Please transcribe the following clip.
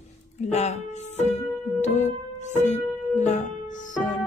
La, si, do, si, la, sol.